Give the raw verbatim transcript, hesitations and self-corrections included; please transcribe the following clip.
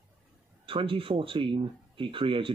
twenty fourteen, he created.